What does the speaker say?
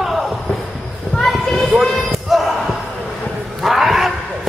Good.